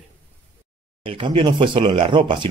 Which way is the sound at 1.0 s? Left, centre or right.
Centre.